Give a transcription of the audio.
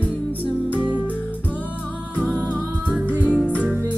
To me, all things to me.